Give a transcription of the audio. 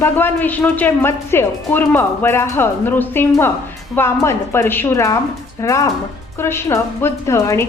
भगवान विष्णूचे मत्स्य, कूर्म, वराह, नृसिंह, वामन, परशुराम, राम, कृष्ण, बुद्ध आणि